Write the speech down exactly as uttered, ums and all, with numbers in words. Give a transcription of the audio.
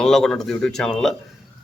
కూడా ఉంటుంది యూట్యూబ్ ఛానల్లో.